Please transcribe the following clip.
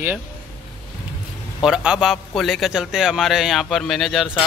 और अब आपको लेकर चलते हैं हमारे यहाँ पर मैनेजर साहब।